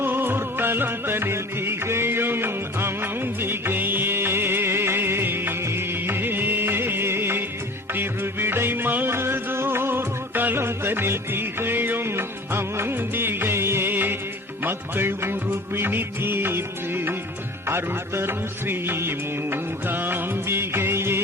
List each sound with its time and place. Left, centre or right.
0.0 s music: right
14.6 s music of bollywood: right